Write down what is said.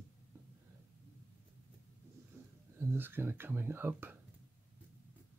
And this kind of coming up.